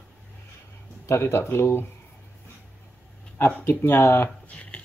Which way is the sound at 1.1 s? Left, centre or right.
Left.